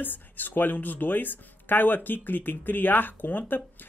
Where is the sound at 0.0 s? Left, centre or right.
Left.